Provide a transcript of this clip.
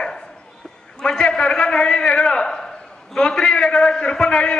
म्हणजे दर्गनहळ्ळी वेगळं, धोत्री वेगळं, शिरपनहळ्ळी.